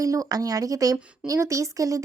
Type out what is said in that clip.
అని అడిగితే నేను తీసుకెళ్ళి.